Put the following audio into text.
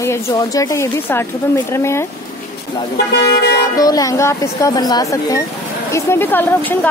ये जॉर्जेट है, ये भी 60 रुपए मीटर में है। दो लहंगा आप इसका बनवा सकते हैं। इसमें भी कलर ऑप्शन।